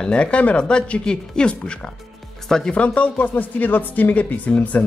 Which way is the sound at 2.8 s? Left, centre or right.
Left.